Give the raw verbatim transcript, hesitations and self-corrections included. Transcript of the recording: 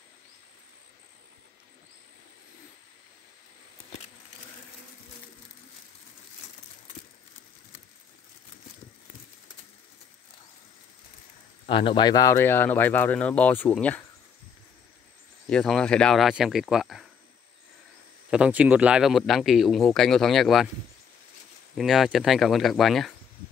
À, nó bay vào đây, nó bay vào đây nó bò xuống nhá. Giờ Thông sẽ đào ra xem kết quả. Cho Thông xin một like và một đăng ký ủng hộ kênh của Thông nha các bạn. Xin chân thành cảm ơn các bạn nhé.